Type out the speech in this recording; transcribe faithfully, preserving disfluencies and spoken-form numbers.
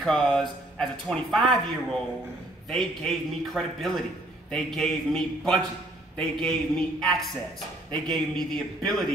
Because as a twenty-five year old, they gave me credibility. They gave me budget. They gave me access. They gave me the ability.